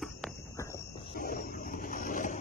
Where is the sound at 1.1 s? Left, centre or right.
Left.